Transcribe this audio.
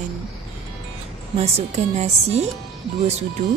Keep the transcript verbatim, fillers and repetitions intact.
Masukkan nasi dua sudu.